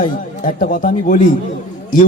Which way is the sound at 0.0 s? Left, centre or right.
Left.